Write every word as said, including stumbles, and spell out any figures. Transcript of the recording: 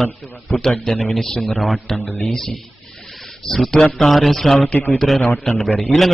පෘථග්ජන මිනිස්සුන්ව රවට්ටන්න ලේසි. ශ්‍රුතවත් ආර්ය ශ්‍රාවකයෙකු විතරයි රවට්ටන්න බැරි. ඊළඟ.